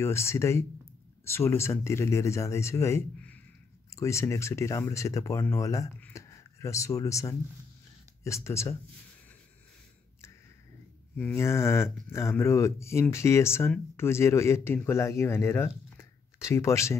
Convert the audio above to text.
यो सिधै सोलुसनतिर लिएर जाँदैछु है। क्वेसन एकचोटि राम्रोसित पढ्नु होला र सोलुसन यस्तो छ। यहाँ हाम्रो इन्फ्लेसन 2018को लागि भनेर 3%